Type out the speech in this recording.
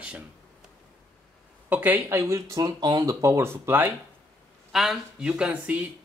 Okay, I will turn on the power supply and you can see